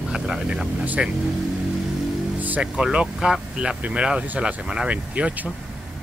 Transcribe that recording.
A través de la placenta. Se coloca la primera dosis a la semana 28.